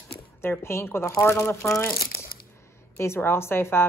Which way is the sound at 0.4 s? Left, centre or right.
Left.